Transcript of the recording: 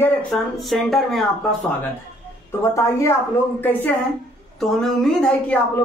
Action centre में आपका स्वागत है। तो बताइए आप लोग कैसे हैं? तो हमें उम्मीद है कि आप लोग।